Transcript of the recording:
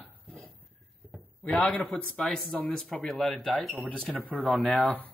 We are going to put spacers on this probably at a later date, but we're just going to put it on now.